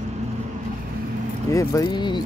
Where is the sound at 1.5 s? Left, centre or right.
Centre.